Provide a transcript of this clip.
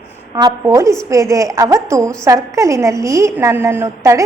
ಆ ಪೊಲೀಸ್ ಪೇದೆ ಅವತ್ತು ಸರ್ಕಲಿನಲ್ಲಿ ನನ್ನನ್ನು ತಡೆ.